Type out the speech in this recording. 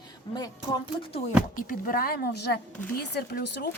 Ми комплектуємо і підбираємо вже бісер плюс рух.